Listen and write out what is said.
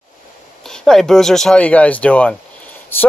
Hey Boozers, how you guys doing? So